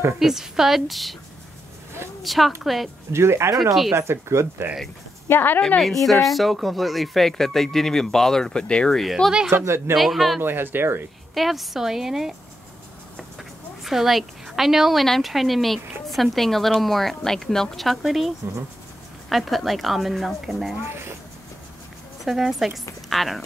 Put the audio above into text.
These fudge chocolate Julie, I don't know if that's a good thing. Yeah, I don't know either. It means they're so completely fake that they didn't even bother to put dairy in. Well, they have something that no normally has dairy. They have soy in it. So I know when I'm trying to make something a little more milk chocolatey, I put almond milk in there. So that's like, I don't know.